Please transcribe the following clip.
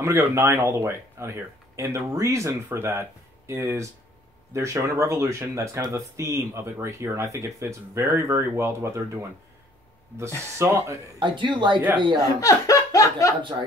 I'm going to go 9 all the way out of here. And the reason for that is they're showing a revolution. That's kind of the theme of it right here, and I think it fits very, very well to what they're doing. The song... I do like the... Okay, I'm sorry.